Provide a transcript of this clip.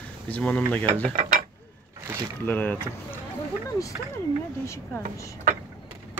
Bizim hanım da geldi. Teşekkürler hayatım. Bundan istemedim ya, değişik vermiş.